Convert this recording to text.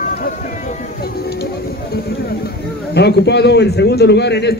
Ha ocupado el segundo lugar en esta.